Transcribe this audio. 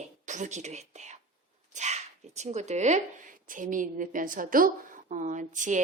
부르기로 했대요. 자, 친구들 재미있으면서도 지혜.